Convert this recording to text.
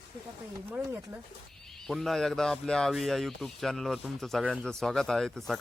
पीठ आता हे मळून घेतलं. पुन्हा एकदा आपल्या आवी या यूट्यूब चॅनलवर तुमचं सगळ्यांचं स्वागत आहे. तर.